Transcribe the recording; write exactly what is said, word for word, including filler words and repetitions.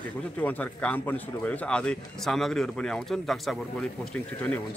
छ, त्यो अनुसार काम पनि सुरु भएको छ। आजै सामग्रीहरू पनि आउँछन्, डाक्टर साहबहरूको पनि पोस्टिङ छिटो नै हुन्छ।